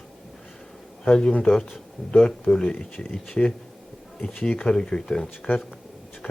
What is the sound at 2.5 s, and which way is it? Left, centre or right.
Speech, left.